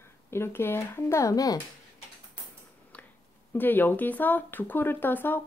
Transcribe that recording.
이렇게 한 다음에 이제 여기서 두 코를 떠서.